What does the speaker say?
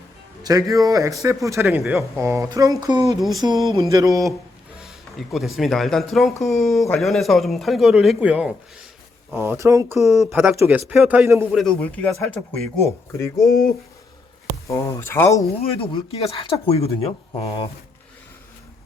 재규어 XF 차량인데요. 트렁크 누수 문제로 입고됐습니다. 일단 트렁크 관련해서 좀 탈거를 했고요. 트렁크 바닥 쪽에 스페어 타이어 있는 부분에도 물기가 살짝 보이고, 그리고 좌우 우에도 물기가 살짝 보이거든요.